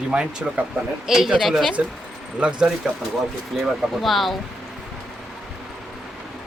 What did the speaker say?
Demand ছিল কাপ্তানের। এই যে এটা চলে দেখেন। আসছে লাক্সারি কাপ্তান, ওয়াও কি ফ্লেভার কাপড়। ওয়াও।